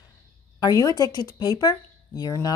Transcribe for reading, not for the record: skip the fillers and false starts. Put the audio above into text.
Are you addicted to paper? You're not.